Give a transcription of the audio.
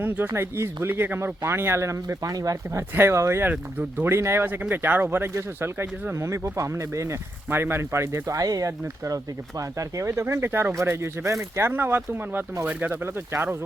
હું જોશના એ જ ભૂલી ગયા કે અમારું પાણી આલે ને અમે બે પાણી વારતે વારતે આવ્યા હોય યાર, દોડીને આવ્યા છે, કેમ કે ચારો ભરાઈ ગયો છે, સલકાઈ ગયો છે. મમ્મી પપ્પા અમને બેને મારી મારીને પાડી દે, તો આ એ યાદ નથી કરાવતી કે તારે કહેવાય તો ખરે ને કે ચારો ભરાઈ ગયો છે. ભાઈ, અમે ક્યારના વાતુમાં ને વાતુમાં વર્ગ્યા હતા. પહેલાં તો ચારો.